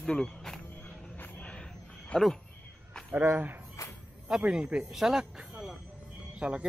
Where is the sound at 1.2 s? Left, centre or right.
Centre.